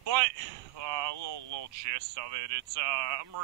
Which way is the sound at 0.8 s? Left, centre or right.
Right.